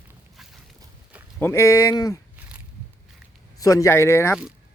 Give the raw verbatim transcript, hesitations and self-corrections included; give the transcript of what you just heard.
ผมเอง ส่วนใหญ่เลยนะครับ